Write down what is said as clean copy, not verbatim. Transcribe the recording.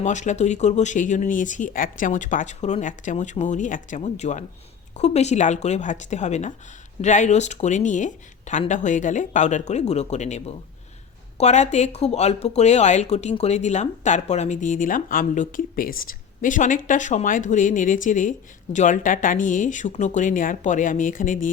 মশলা তৈরি করব সেই জন্য নিয়েছি 1 চামচ পাঁচফোড়ন, 1 চামচ মৌরি, 1 চামচ জোয়ান। খুব বেশি লাল করে ভাজতে হবে না, ড্রাই রোস্ট করে নিয়ে ঠান্ডা হয়ে গেলে পাউডার করে গুঁড়ো করে নেব। কড়াতে খুব অল্প করে অয়েল কোটিং করে দিলাম। তারপর আমি দিয়ে দিলাম আমলকির পেস্ট। বেশ অনেকটা সময় ধরে নেড়েচেড়ে জলটা টানিয়ে শুকনো করে নেওয়ার পরে আমি এখানে দিয়ে